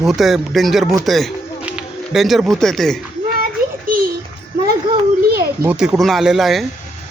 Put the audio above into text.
भूत आहे, डेंजर भूत आहे, डेंजर भूत आहे ते. माझी ती मला गवली आहे. भूत इकडून आलेलं आहे.